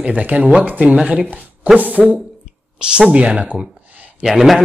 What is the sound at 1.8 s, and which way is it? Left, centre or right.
Speech, right.